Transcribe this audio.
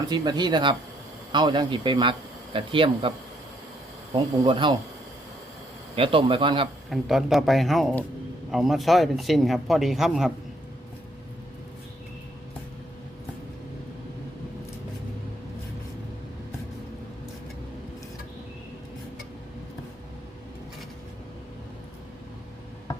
30 นาทีนะครับเฮาจังสิไปหมักกระเทียมกับ ผงปรุงรสเฮา เดี๋ยวต้มไปก่อนครับขั้นตอนต่อไปเฮาเอามาซอยเป็นชิ้นครับพอดีคำครับ